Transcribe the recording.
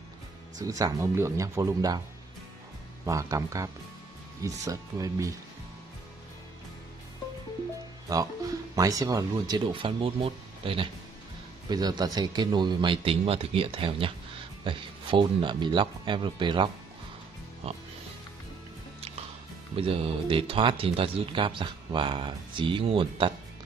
Giữ giảm âm lượng nhé, volume down và cắm cáp insert USB. Đó, máy sẽ vào luôn chế độ fastboot mode đây này. Bây giờ ta sẽ kết nối với máy tính và thực hiện theo nhé. Đây, phone đã bị lock, FRP lock. Đó. Bây giờ để thoát thì chúng ta rút cáp ra và dí nguồn tắt.